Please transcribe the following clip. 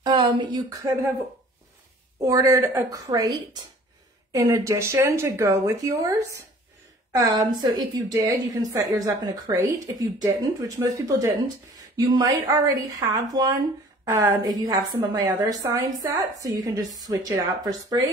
You could have ordered a crate in addition to go with yours. So if you did, you can set yours up in a crate. If you didn't, which most people didn't, you might already have one if you have some of my other sign sets, so you can just switch it out for spring.